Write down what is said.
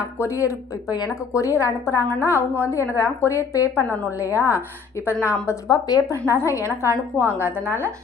Courier இப்போ எனக்கு courier அனுப்புகிறாங்கன்னா அவங்க வந்து எனக்கு நான் கொரியர் பே பண்ணணும் இல்லையா? இப்போ நான் 50 ரூபா பே பண்ணால் தான் எனக்கு அனுப்புவாங்க. அதனால்.